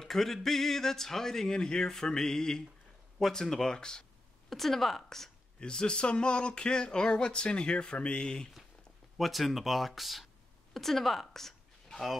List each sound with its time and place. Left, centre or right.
0.0 s speech: centre
4.5 s speech: centre
5.6 s speech: centre
9.2 s a woman's voice: centre